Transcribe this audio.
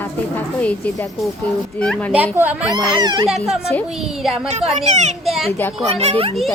সাথে থাকো। এই যে দেখো ওকে মানে দেখো আমার তোমার এতে দেখো আমার দিচ্ছে। বুইর আমাকে অনেকদিন এই দেখো আমাদের।